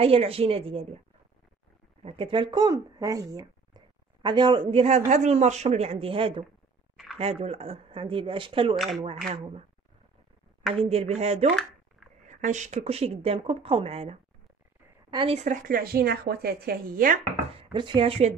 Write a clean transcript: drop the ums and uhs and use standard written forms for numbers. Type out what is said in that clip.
هي العجينة ديالي كتبان لكم، ها هي. غادي ندير هذا المرشم اللي عندي، هادو عندي الاشكال والانواع، ها هما. غادي ندير بهادو، غنشكل كلشي قدامكم، بقاو معنا. أنا سرحت العجينة اخواتاتي، ها هي، درت فيها شوية.